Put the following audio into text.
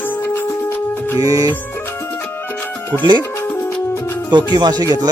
ही कुठली टोकी माशी घेतलाय.